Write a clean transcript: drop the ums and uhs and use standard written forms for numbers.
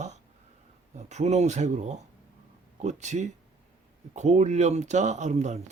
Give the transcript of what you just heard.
분홍색으로 꽃이 고울염자 아름다움자.